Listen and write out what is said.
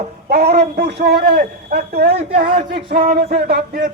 বহরমপুর শহরে একটি ঐতিহাসিক সমাবেশের ডাক দিয়েছে।